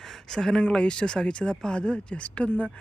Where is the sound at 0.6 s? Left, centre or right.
Left.